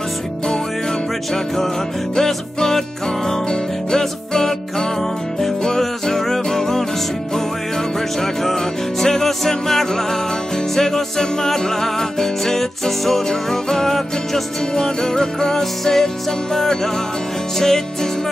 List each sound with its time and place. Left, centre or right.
2.1 s music: centre
3.9 s music: centre
8.2 s music: centre